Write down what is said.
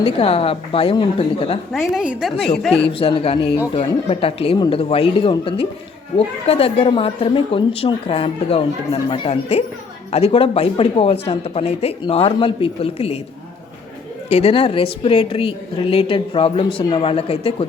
అందుకే ఆ భయం ఉంటుంది కదా, సో కేవ్స్ అని కానీ ఏంటో అని. బట్ అట్లా ఏమి ఉండదు, వైడ్గా ఉంటుంది. ఒక్క దగ్గర మాత్రమే కొంచెం క్రాంప్డ్గా ఉంటుంది అనమాట, అంతే. అది కూడా భయపడిపోవాల్సినంత పని అయితే నార్మల్ పీపుల్కి లేదు. ఏదైనా respiratory related problems ఉన్న వాళ్ళకైతే.